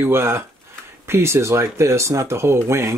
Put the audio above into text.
Pieces like this, not the whole wing.